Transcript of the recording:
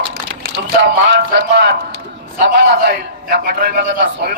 तुमचा मान सन्मान सांभाळला जाईल. त्या पटरा विभागाचा स्वाभिमान.